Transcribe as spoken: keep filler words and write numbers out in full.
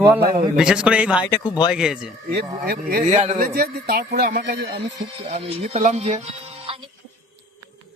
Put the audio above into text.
বিশেষ করে এই ভাইটা খুব ভয় খেয়েছে। এ- এ- এ- এ বলেছে যে তারপরে আমার কাছে আমি খুব আমি ইয়ে পেলাম যে।